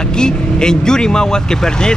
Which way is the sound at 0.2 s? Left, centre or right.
Centre.